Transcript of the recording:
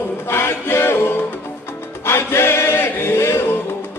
Ajé o, ajé rèé o.